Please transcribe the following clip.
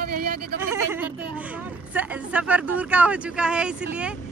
सफर दूर का हो चुका है इसलिए।